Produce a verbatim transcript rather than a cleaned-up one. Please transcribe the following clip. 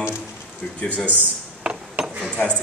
Who gives us a fantastic.